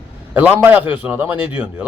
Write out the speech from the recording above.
Lamba yakıyorsun adama, ne diyorsun diyor.